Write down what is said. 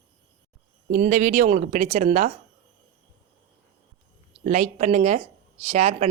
இந்த வீடியோ உங்களுக்கு பிடிச்சிருந்தா லைக் பண்ணுங்கள், ஷேர் பண்ணுங்கள்.